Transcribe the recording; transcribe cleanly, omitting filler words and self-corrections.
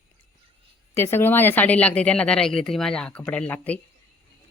ते सगळं माझ्या साडीला लागते, त्यांना धरायला गेले तरी माझ्या कपड्याला लागते.